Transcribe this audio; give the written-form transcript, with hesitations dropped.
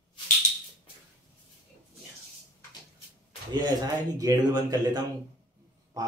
ये ऐसा है कि गेट भी बंद कर लेता हूँ।